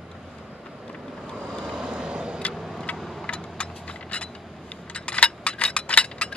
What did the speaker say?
(no speech)